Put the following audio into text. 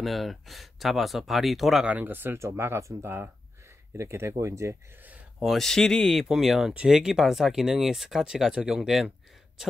잡아서 발이 돌아가는 것을 좀 막아준다. 이렇게 되고, 이제 실이 보면 재귀 반사 기능의 스카치가 적용된.